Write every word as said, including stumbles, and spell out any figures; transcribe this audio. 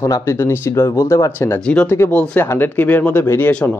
এখন আপনি তো নিশ্চিতভাবে বলতে পারছেন না, জিরো থেকে বলছে হান্ড্রেড কেবি এর মধ্যে ভেরিয়েশন।